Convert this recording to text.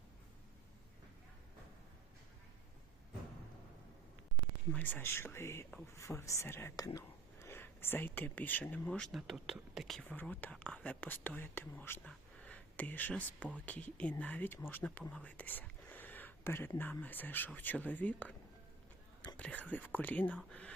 Ми зайшли всередину. Зайти більше не можна, тут такі ворота, але постояти можна. Тиша, спокій і навіть можна помолитися. Перед нами зайшов чоловік, прихилив коліно.